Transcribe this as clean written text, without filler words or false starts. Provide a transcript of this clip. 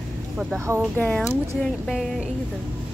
For the whole gown, which ain't bad either.